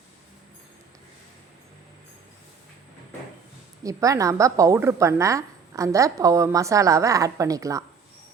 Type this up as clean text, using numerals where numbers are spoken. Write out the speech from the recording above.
இப்போ நம்ம பவுட்ரு பண்ண அந்த மசாலாவை ஆட் பண்ணிக்கலாம்.